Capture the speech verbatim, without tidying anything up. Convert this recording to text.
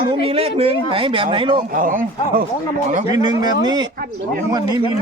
หนูมีเลขหนึ่งไหนแบบไหนลูกเอา มีหนึ่งแบบนี้ งวดนี้มี